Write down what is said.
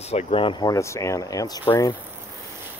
Like ground hornets and ant spraying.